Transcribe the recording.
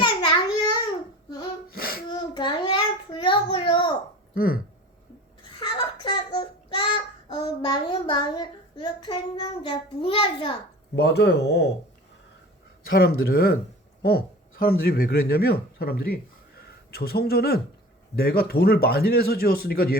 나는 블럭으로 사각사각 많이 많이 이렇게 했는데 무너져. 맞아요. 사람들이 왜 그랬냐면 사람들이 저 성전은 내가 돈을 많이 내서 지었으니까.